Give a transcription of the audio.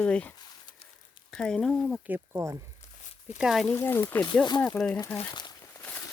เลย ใครเนาะมาเก็บก่อน พี่กายนี่ย่าหนิงเก็บเยอะมากเลยนะคะ